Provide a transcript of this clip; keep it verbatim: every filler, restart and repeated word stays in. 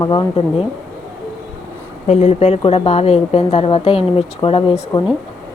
ఉంటుంది. వెల్లుల్లిపాయలు కూడా బాగా వేగిపోయిన తర్వాత ఎండుమిర్చి కూడా వేసుకొని.